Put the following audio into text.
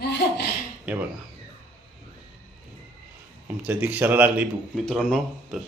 हे बघा, आमच्या दीक्षाला लागली भूक मित्रांनो. तर.